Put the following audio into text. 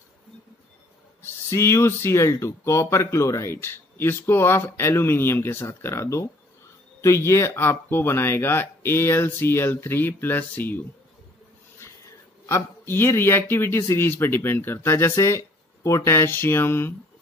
CuCl2 copper chloride, इसको आप aluminium के साथ करा दो तो ये आपको बनाएगा AlCl3 plus Cu। अब ये रिएक्टिविटी सीरीज पे डिपेंड करता है, जैसे पोटेशियम।